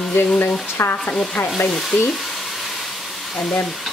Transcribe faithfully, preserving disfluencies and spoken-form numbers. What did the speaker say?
យើងនឹងឆាសាច់នេះប្រហែលបីនាទី and then.